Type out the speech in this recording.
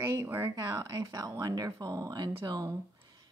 Great workout. I felt wonderful until